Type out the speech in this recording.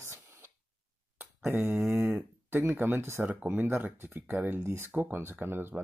Técnicamente se recomienda rectificar el disco cuando se cambian los